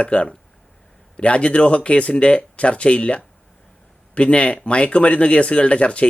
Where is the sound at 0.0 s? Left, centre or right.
Left.